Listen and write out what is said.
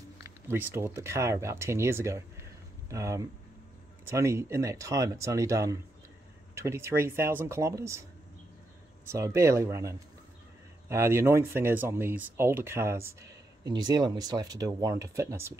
Restored the car about 10 years ago. It's only in that time, it's only done 23,000 kilometers, so barely running. The annoying thing is on these older cars in New Zealand, we still have to do a warrant of fitness, which